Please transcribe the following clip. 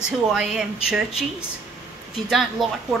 Who I am, churchies. If you don't like what